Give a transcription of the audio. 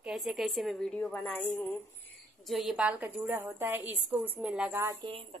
कैसे कैसे मैं वीडियो बनाई हूँ। जो ये बाल का जूड़ा होता है इसको उसमें लगा के।